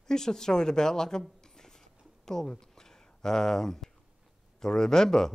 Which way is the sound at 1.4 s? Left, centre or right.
Centre.